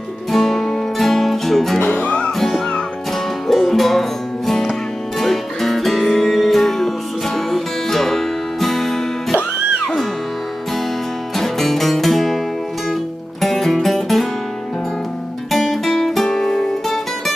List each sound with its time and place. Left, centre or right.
0.3 s music: centre
1.9 s music: left
2.3 s music: centre
11.3 s music: centre
13.4 s music: centre
15.5 s guitar: centre